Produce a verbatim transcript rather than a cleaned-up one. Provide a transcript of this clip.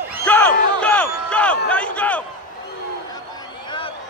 Go, go, go! Now you go!